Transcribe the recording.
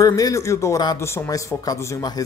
O vermelho e o dourado são mais focados em uma